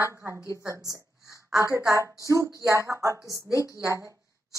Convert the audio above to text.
खान की फिल्म से। आखिरकार क्यों किया है और किसने किया है?